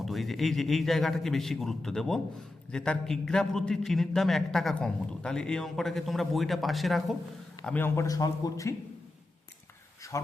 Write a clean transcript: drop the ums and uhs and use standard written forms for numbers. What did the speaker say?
এই যে এই জায়গাটাকে বেশি গুরুত্ব দেব, যে তার কিগ্রা প্রতি চিনির দাম 1 টাকা কম হতো। তাহলে এই অঙ্কটাকে তোমরা বইটা পাশে রাখো, আমি অঙ্কটা সলভ করছি।